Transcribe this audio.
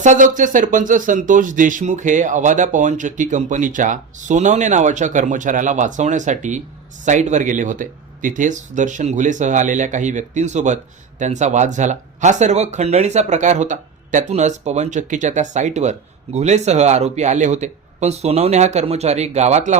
मस्साजोगचे सरपंच संतोष देशमुख हे अवादा पवनचक्की कंपनीच्या सोनवणे नावाच्या कर्मचाऱ्याला वाचवण्यासाठी साईटवर गेले होते. तिथे सुदर्शन घुलेसह आलेल्या काही व्यक्तींसोबत त्यांचा वाद झाला. हा सर्व खंडणीचा प्रकार होता. त्यातूनच पवनचक्कीच्या त्या साईटवर घुलेसह आरोपी आले होते. पण सोनवणे हा कर्मचारी गावातला.